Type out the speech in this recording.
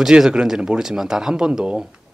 무지해서 그런지는 모르지만 단 한 번도.